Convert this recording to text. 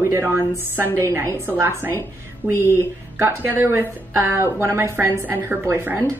We did on Sunday night, so last night, we got together with one of my friends and her boyfriend.